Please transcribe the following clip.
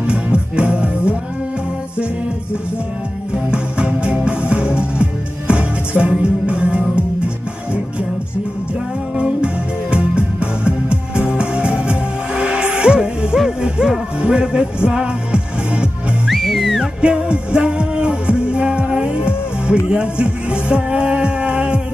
If I want to try, it's final round. We're counting down. With it, and I count down tonight. We are shooting stars.